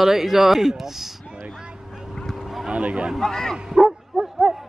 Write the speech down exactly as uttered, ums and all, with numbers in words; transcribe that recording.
Alright, he's alright. And again.